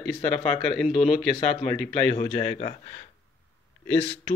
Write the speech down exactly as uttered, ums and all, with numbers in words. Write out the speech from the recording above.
इस तरफ आकर इन दोनों के साथ मल्टीप्लाई हो जाएगा। इस टू।